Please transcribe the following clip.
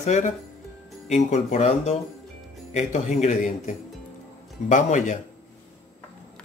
Incorporando estos ingredientes. Vamos allá.